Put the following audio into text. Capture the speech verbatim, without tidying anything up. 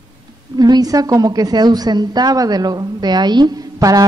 Luisa como que se ausentaba de, lo, de ahí para.